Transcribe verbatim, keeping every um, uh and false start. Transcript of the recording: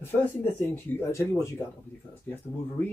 The first thing they're saying to you, I'll tell you what you got obviously first. You have the Wolverine.